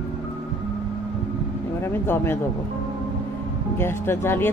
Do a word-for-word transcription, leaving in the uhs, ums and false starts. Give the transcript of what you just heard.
এবার আমি দমে দেবো। গ্যাসটা জ্বালিয়ে।